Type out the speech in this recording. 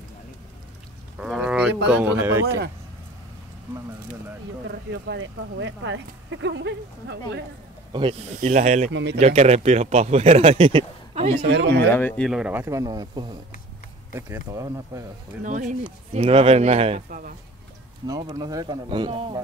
Ay, cómo se ve que. Yo que respiro para ¿cómo es? Oye, y la Helen, yo que respiro para afuera. Ay, no. Mira, y lo grabaste cuando me puso. Es que esto no puede subir mucho. No va a ver nada. No, pero no se ve cuando lo.